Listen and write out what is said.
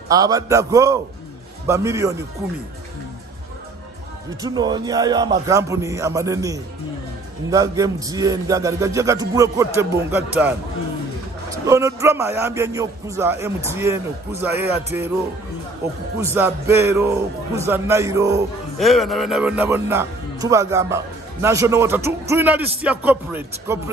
Abaddako ba miliyoni 10. Tunoonyayo amakampuni amanene nga MTN, nga gajja gatuguleko table nga 5. Ono drama ayambye nnyo okukuza MTN, okukuza Airtel, okukuza Bell, okukuza Nile, ebyo byonna byonna byonna bonna tubagamba National Water. Tulina list ya corporate.